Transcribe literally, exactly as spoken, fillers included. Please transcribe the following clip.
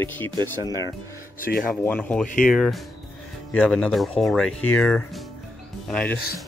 To keep this in there. So you have one hole here, you have another hole right here, and I just